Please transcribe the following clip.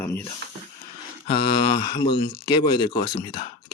합니다. 한번 깨봐야 될 것 같습니다.